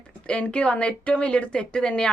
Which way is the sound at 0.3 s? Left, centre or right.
Left.